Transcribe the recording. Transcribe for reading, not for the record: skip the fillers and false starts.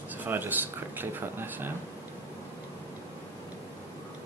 So if I just quickly put this in.